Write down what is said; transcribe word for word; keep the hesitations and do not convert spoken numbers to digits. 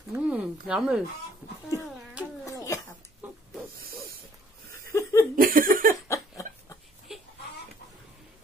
Mmm, yummy.